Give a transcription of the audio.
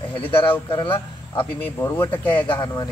හෙළිදරව් කරලා අපි මේ බොරුවට කෑ ගහනවා.